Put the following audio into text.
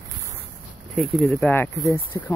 Take you to the back of this Tacoma.